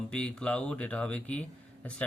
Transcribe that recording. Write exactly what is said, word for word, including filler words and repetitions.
Cloud, এটা হবে কি?